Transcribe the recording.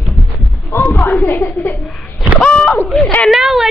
Oh, God. Oh, and now.